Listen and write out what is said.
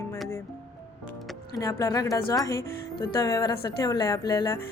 आणि आपला रगडा जो आहे तो तव्यावर असा ठेवला आहे आपल्याला.